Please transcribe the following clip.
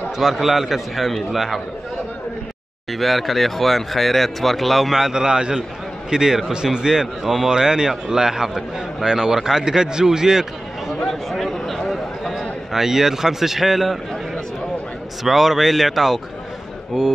تبارك الله عليك السي حميد، الله يحفظك. يبارك على اخوان، خيرات تبارك الله. ومع هذا الراجل كي داير؟ كلشي مزيان، أمور هانيه، الله يحفظك، الله ينورك. عندك هاد الجوج ياك؟ هي هاد الخمسة شحال؟ 47 اللي عطاوك.